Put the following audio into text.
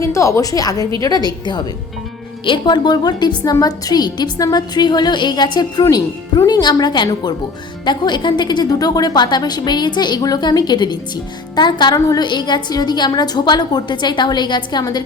কিন্তু অবশ্যই আগের ভিডিওটা দেখতে হবে। এরপর বলবো tips number 3। Tips number 3 হলো এই গাছের প্রুনিং। প্রুনিং আমরা কেন করব? দেখো, এখান থেকে যে দুটো করে পাতা বেশি বেরিয়েছে এগুলোকে আমি কেটে দিচ্ছি। তার কারণ হলো এই গাছ যদি আমরা ঝোপালো করতে চাই তাহলে এই গাছকে আমাদের